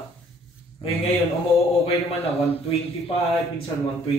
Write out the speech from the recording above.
Eh ngayon, umu-okay naman na 125, minsan 120.